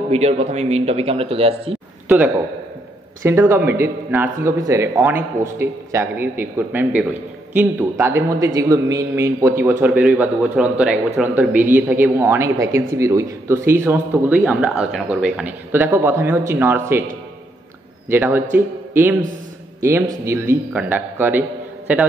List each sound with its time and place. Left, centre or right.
0.1 s speech: right
2.0 s speech: centre
18.1 s speech: centre